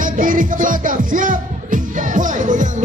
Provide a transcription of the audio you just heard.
Kiri ke belakang, siap. Mulai.